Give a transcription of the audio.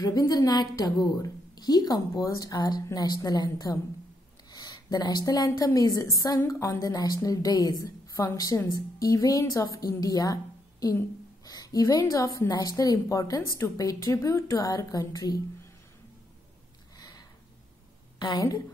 Rabindranath Tagore, he composed our national anthem. The national anthem is sung on the national days, functions, events of India, in events of national importance to pay tribute to our country. And